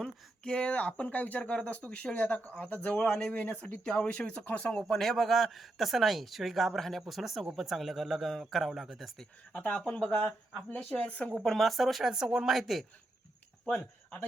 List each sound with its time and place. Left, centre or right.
0.0 s speech: left
1.0 s speech: left
3.1 s speech: centre
3.3 s speech: left
4.6 s speech: centre
4.9 s speech: centre
6.7 s speech: centre
7.0 s speech: centre
9.5 s speech: left
11.4 s speech: centre